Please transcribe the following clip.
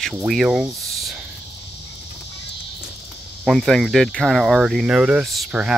Wheels. One thing we did kind of already notice, perhaps.